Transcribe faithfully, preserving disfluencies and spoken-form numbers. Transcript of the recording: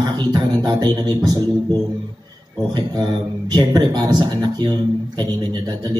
Makakita ka ng tatay na may pasalubong. Okay, um, syempre para sa anak yun, kanino niya dadalhin.